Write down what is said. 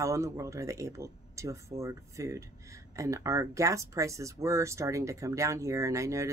How in the world are they able to afford food? And our gas prices were starting to come down here, and I noticed.